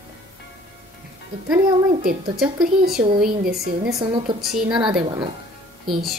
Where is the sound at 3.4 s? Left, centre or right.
Right.